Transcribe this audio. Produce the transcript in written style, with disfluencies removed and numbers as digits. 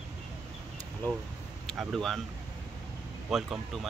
Hello everyone, welcome to my.